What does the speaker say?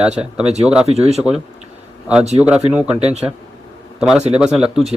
છે. તમે જીઓગ્રાફી જોઈ શકો છો. આ જીઓગ્રાફીનું કન્ટેન્ટ છે, તમારા સિલેબસને લગતું.